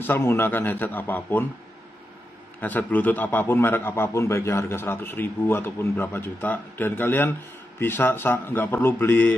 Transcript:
Install menggunakan headset apapun, headset Bluetooth apapun, merek apapun, baik yang harga 100.000 ataupun berapa juta, dan kalian bisa nggak perlu beli.